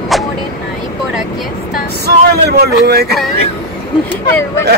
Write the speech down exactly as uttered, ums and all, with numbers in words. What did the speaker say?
Morena, y por aquí está. ¡Súbele el volumen! El buen.